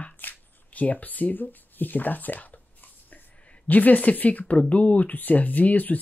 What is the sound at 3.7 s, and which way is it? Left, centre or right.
Speech, left.